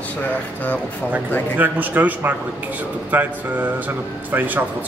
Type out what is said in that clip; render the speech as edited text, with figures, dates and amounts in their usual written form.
Dat is echt opvallend, denk ik. Ja, ik moest keuze maken, want ik zit op tijd, zijn er twee zaten wat.